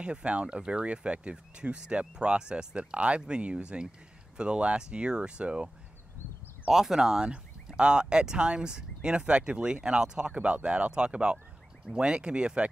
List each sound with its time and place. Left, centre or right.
0.0 s speech: right
6.7 s speech: centre